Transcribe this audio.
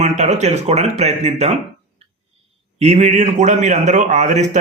అంటారో తెలుసుకోవడానికి ప్రయత్నిద్దాం. ఈ వీడియోను కూడా మీరు అందరూ ఆదరిస్తారు.